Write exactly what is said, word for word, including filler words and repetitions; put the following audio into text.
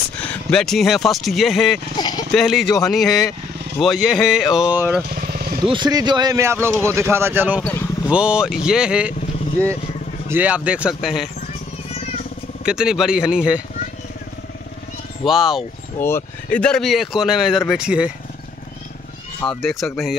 बैठी हैं। फर्स्ट ये है, पहली जो हनी है वो ये है, और दूसरी जो है मैं आप लोगों को दिखाता चलूँ वो ये है। ये ये आप देख सकते हैं कितनी बड़ी हनी है, वाह। और इधर भी एक कोने में इधर बैठी है, आप देख सकते हैं।